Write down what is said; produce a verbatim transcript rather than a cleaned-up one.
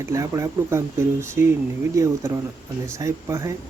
એટલે આપણે આપણું કામ કર્યું, સીન વિડીયો ઉતારવાનો અને સાહેબ પાસે.